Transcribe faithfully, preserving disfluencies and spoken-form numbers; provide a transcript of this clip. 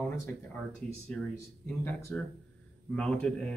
Components like the R T series indexer mounted.